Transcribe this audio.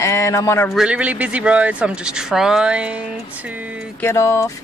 And I'm on a really, really busy road, so I'm just trying to get off.